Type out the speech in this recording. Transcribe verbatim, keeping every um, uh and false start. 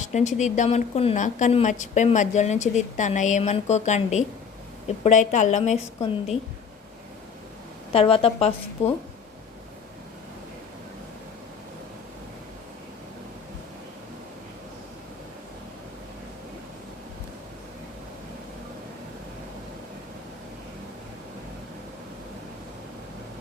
First నుంచి తీద్దామనుకున్నా కానీ మర్చిపోయి మధ్యలో నుంచి తీస్తాను, ఏమనుకోకండి. ఇప్పుడైతే అల్లం వేసుకుంది, తర్వాత పసుపు,